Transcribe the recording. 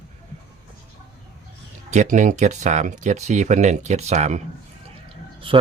71 73 74เพิ่นเน้น73ส่วน